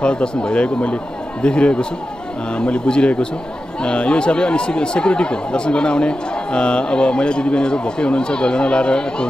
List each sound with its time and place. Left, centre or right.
0.0 s speech: left